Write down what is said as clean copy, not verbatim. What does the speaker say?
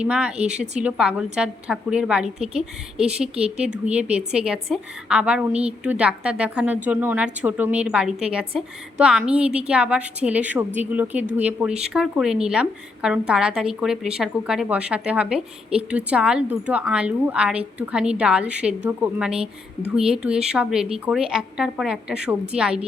মা এসেছিল পাগলচাঁদ ঠাকুরের বাড়ি থেকে, এসে কেটে ধুয়ে বেছে গেছে। আবার উনি একটু ডাক্তার দেখানোর জন্য ওনার ছোটো মেয়ের বাড়িতে গেছে। তো আমি এইদিকে আবার ছেলের সবজিগুলোকে ধুয়ে পরিষ্কার করে নিলাম, কারণ তাড়াতাড়ি করে প্রেশার কুকারে বসাতে হবে। একটু চাল, দুটো আলু আর একটুখানি ডাল সেদ্ধ মানে ধুয়ে টুয়ে সব রেডি করে একটার পর একটা সবজি আইডিয়া।